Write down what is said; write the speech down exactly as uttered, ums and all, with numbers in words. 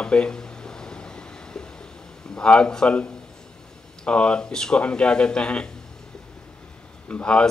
पे भागफल, और इसको हम क्या कहते हैं, भाज।